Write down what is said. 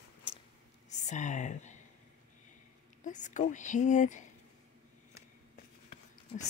So let's go ahead. Let's